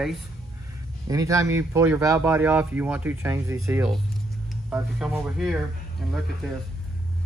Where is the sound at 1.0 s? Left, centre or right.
Centre.